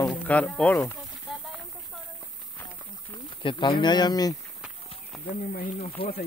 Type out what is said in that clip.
A buscar oro. ¿Qué tal me hay a mí? Yo me imagino José.